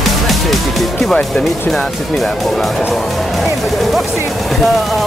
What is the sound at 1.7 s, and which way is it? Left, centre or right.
Speech, centre.